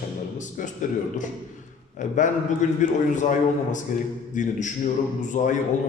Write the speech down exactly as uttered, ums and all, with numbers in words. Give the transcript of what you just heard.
Gösteriyordur. Ben bugün bir oyun zayi olmaması gerektiğini düşünüyorum. Bu zayi olmaması